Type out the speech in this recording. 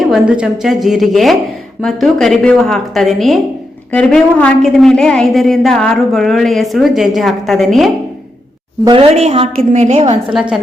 1 ಚಮಚ ಜೀರಿಗೆ ಮತ್ತು ಕರಿಬೇವು ಹಾಕ್ತಾ ಇದೀನಿ. ಕರಿಬೇವು ಹಾಕಿದ ಮೇಲೆ 5ರಿಂದ 6 ಬೆಳ್ಳುಳ್ಳಿ ಹೆಸರು ಜಜ್ಜಿ ಹಾಕ್ತಾ ಇದೀನಿ. ಬೆಳ್ಳುಳ್ಳಿ ಹಾಕಿದ ಮೇಲೆ ಒಂದ್ಸಲ.